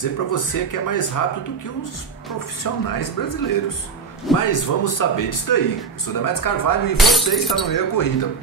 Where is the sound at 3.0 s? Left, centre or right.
Left.